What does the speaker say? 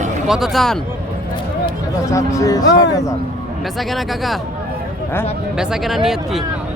কত চান? চাচ্ছি 60,000। বেচা কেনা কাকা? হ্যাঁ, বেচা কেনা নিয়ত কি?